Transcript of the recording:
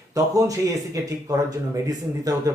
তখন সেই এসিকে ঠিক করার জন্য মেডিসিন দিতে হতে।